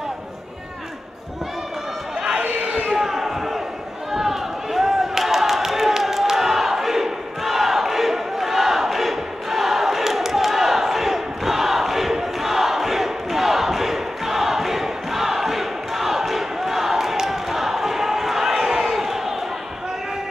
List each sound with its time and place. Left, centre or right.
2.4 s crowd: right
2.9 s a sound: centre
18.7 s crowd: centre